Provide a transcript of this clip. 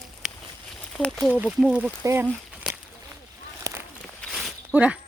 โพดโพบักโมบักแตง พูดนะ